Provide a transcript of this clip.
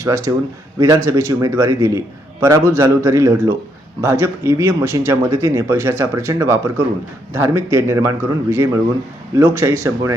विश्वास ठेवून विधानसभेची उमेदवारी दिली. पराभूत झालो तरी लढलो. भाजप EVM मशीनच्या मदतीने पैशाचा प्रचंड वापर करून धार्मिक तेढ निर्माण करून विजय मिळवून लोकशाही संपवण्याची.